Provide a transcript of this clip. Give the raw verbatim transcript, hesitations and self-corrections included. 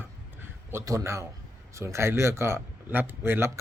อดทนเอา ส่วนใครเลือกก็รับเวรรับ